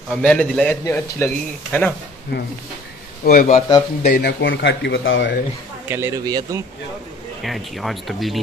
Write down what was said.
और मैंने दिलाई, इतनी अच्छी लगी है ना। वही बात है, अपनी दही ना कौन खाटी बतावा है। क्या ले रहे हो भैया तुम? जी आज तो बीड़ी।